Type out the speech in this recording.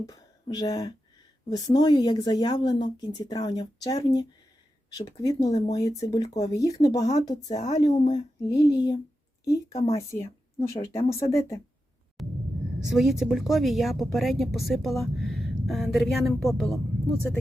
Вже весною, як заявлено, в кінці травня, в червні, щоб квітнули мої цибулькові. Їх небагато, це аліуми, лілії і камасія. Ну що ж, йдемо садити. Свої цибулькові я попередньо посипала дерев'яним попелом. Ну, це